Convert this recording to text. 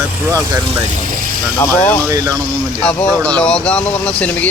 എപ്പോഴും ആൾക്കാരുണ്ടായിരിക്കും. രണ്ട് മഴയാണോ വെയിലാണോ എന്നൊന്നുമില്ല. അപ്പോൾ ലോക എന്ന് പറഞ്ഞ സിനിമയ്ക്ക്.